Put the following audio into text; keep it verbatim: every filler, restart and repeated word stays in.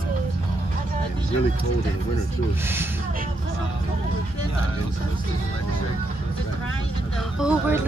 And really cold in the winter too. Oh, we're